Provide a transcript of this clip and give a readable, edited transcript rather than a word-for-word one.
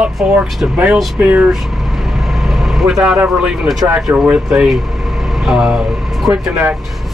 Forks to bale spears without ever leaving the tractor with a Quickonnect.